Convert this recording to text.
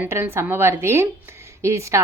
Entrance అమ్మవారిది. ఇది.